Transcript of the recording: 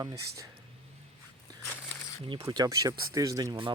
Мені б хоча б ще б з тиждень вона.